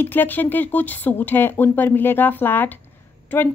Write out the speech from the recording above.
Collection के कुछ suit हैं, उन पर मिलेगा फ्लैट।